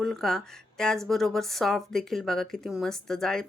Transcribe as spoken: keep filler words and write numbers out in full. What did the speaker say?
फुलका, त्याचबरोबर सॉफ्ट देखील बघा किती मस्त जाळी.